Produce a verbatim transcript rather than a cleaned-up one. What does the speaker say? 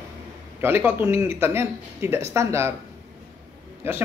Kecuali kalau tuning gitarnya tidak standar. Harusnya.